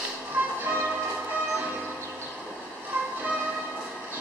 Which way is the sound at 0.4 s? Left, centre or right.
Right.